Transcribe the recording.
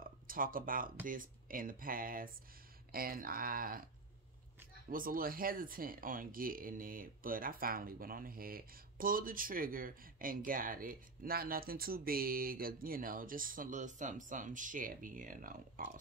Talk about this in the past, and I was a little hesitant on getting it, but I finally went on ahead, pulled the trigger, and got it. Not nothing too big, you know, just a little something, something shabby, you know.